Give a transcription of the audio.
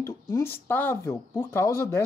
Instável por causa